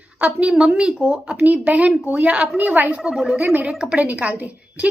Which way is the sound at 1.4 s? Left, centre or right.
Right.